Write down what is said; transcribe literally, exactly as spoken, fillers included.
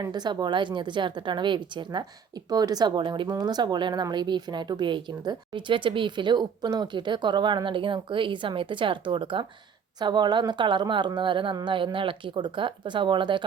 രണ്ട് സബോള അരിഞ്ഞത് ചേർത്തിട്ടാണ് വേവിച്ചിരുന്നത്. ഇപ്പോൾ ഒരു സബോളയും കൂടി, മൂന്ന് സബോളയാണ് നമ്മൾ ഈ ബീഫിനായിട്ട് ഉപയോഗിക്കുന്നത്. വേവിച്ച് വെച്ച ബീഫിൽ ഉപ്പ് നോക്കിയിട്ട് കുറവാണെന്നുണ്ടെങ്കിൽ നമുക്ക് ഈ സമയത്ത് ചേർത്ത് കൊടുക്കാം. സവോള ഒന്ന് കളർ മാറുന്ന വരെ നന്നായി ഒന്ന് ഇളക്കി കൊടുക്കുക. ഇപ്പോൾ സവോള.